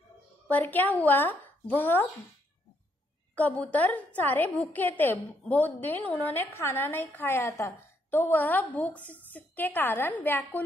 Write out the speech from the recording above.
पर क्या हुआ, वह कबूतर सारे भूखे थे, बहुत दिन उन्होंने खाना नहीं खाया था, तो वह भूख के कारण व्याकुल।